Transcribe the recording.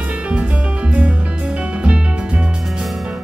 (no speech)